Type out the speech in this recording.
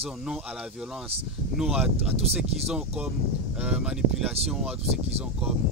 Non à la violence, non à tout ce qu'ils ont comme manipulation, à tout ce qu'ils ont comme.